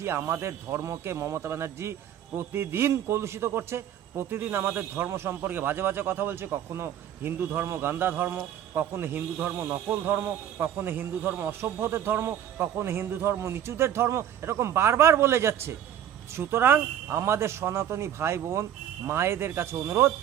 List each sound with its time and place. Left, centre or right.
0.0 s speech: right
11.6 s speech: right